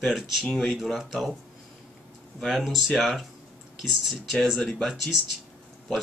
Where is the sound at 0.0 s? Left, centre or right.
Centre.